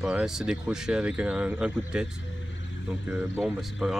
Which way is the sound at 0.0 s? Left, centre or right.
Centre.